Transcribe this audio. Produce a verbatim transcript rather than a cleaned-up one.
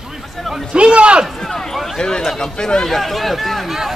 ¡Suban! Eve, la campera del Gastón la tiene.